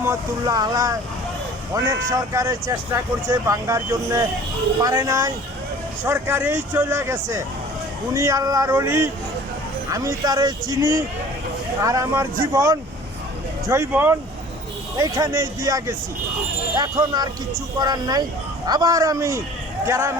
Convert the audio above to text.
রহমতুল্লাহ আলাইহি অনেক সরকারের চেষ্টা করছে ভাঙ্গার জন্যে, পারে নাই, সরকারেই চলে গেছে। উনি আল্লাহর অলি, আমি তারে চিনি, আর আমার জীবন জৈবন এইখানেই দিয়া গেছি। এখন আর কিচ্ছু করার নাই। আবার আমি গ্রামে।